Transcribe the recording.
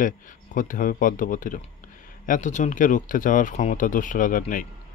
ক্ষতি হবে পদ্মাবতীরও। এতজনকে রুখতে যাওয়ার ক্ষমতা দুষ্ট রাজার নেই।